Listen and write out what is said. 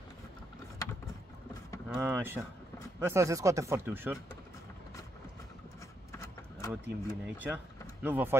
Așa. Asta se scoate foarte ușor. Rotim bine aici. Nu vă